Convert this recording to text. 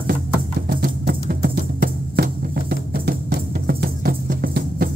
(no speech)